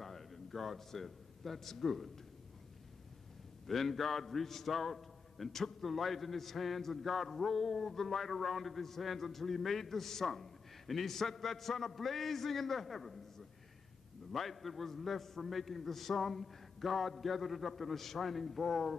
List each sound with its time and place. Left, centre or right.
0.0 s a man's voice: centre
3.6 s a man's voice: centre
14.3 s a man's voice: centre